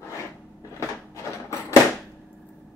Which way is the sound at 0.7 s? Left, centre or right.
Left.